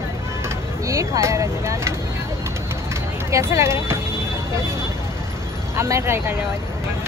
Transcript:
ये खाया रंजना ने, कैसा लग रहा है? अब मैं ट्राई करने वाली हूँ।